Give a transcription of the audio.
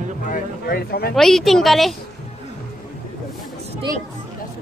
All right, you ready to come in? What do you think, Gale? Stinks.